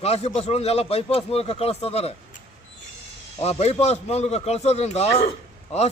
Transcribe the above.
ಖಾಸಗಿ ಬಸ್ಗಳನ್ನು ಎಲ್ಲ ಬೈಪಾಸ್ ಮೂಲಕ ಕಳಿಸ್ತಾ ಇದ್ದಾರೆ. ಆ ಬೈಪಾಸ್ ಮೂಲಕ ಕಳಿಸೋದ್ರಿಂದ.